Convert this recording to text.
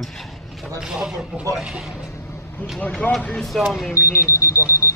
The concrete's telling me we need to keep on.